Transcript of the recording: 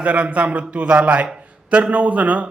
जणांचा मृत्यू झाला आहे, तर 9 जण.